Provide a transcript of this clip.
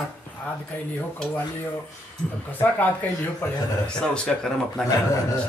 आद कैली हो कव्वाली हो, तब कसा आद कैली हो पढ़े? सब उसका कर्म अपना क्या।